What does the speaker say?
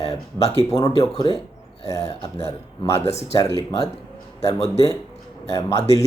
বাকি 15টি অক্ষরে আপনার মাদ আছে, 4 আলিফ মাদ। তার মধ্যে মাদে।